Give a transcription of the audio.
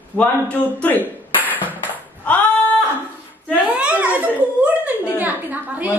1 2 3. കൂടുന്നുണ്ട്. ഞാൻ.